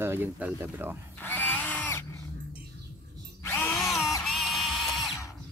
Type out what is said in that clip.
យើងទៅតែម្ដង។